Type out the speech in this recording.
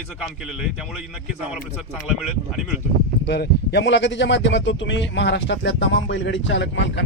काम केलेलं आहे, त्यामुळे नक्कीच आम्हाला प्रतिसाद चांगला मिळेल आणि मिळतोय. बरं, या मुलाखतीच्या माध्यमातून तुम्ही महाराष्ट्रातल्या तमाम बैलगाडी चालक मालकांना.